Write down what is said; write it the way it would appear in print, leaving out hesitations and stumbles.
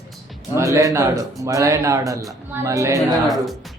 Malenadu, ಮಳೆನಾಡಲ್ಲ, Malenadu.